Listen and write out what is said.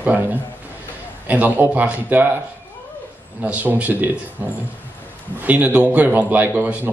Bijna. En dan op haar gitaar. En dan zong ze dit. In het donker, want blijkbaar was ze nog.